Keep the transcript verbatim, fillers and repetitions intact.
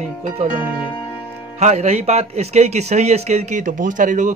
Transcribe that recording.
कोई प्रॉब्लम नहीं है। हाँ, रही बात स्केल की, सही स्केल की, तो बहुत सारे लोगों।